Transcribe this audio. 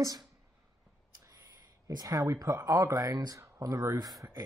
Is how we put our glands on the roof.